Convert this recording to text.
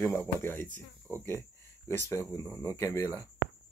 M ap rantre Ayiti. Ok? Respè pou nou. Nou kenbe la.